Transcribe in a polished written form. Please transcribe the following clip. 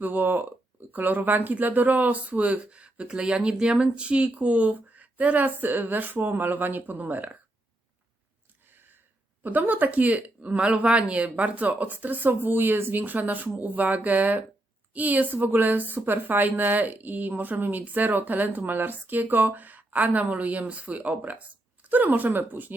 Było kolorowanki dla dorosłych, wyklejanie diamencików. Teraz weszło malowanie po numerach. Podobno takie malowanie bardzo odstresowuje, zwiększa naszą uwagę i jest w ogóle super fajne i możemy mieć zero talentu malarskiego, a namalujemy swój obraz, który możemy później